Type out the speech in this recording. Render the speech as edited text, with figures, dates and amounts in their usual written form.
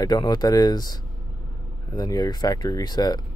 I don't know what that is. And then you have your factory reset.